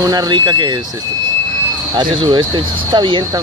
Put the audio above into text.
Una rica que es esto. Hace su este, está bien.